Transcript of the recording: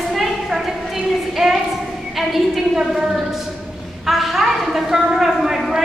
Snake protecting his eggs and eating the birds. I hide in the corner of my